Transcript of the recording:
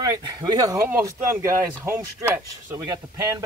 All right, we are almost done, guys. Home stretch. So we got the pan.